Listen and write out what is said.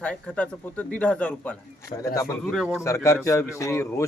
आहे खताचं पोतं 1,500 रुपयाला. आपण सरकारच्या विषयी रोष.